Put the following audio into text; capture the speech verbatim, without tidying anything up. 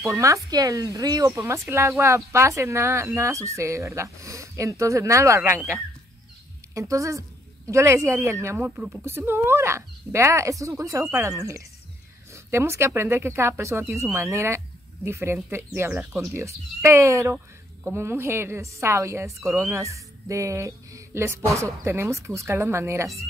Por más que el río, por más que el agua pase, nada, nada sucede, ¿verdad? Entonces nada lo arranca. Entonces yo le decía a Ariel, mi amor, pero ¿por qué usted no ora? Vea, esto es un consejo para las mujeres. Tenemos que aprender que cada persona tiene su manera diferente de hablar con Dios. Pero como mujeres sabias, coronas del esposo, tenemos que buscar las maneras.